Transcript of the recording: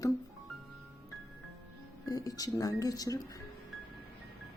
Ve içinden geçirip.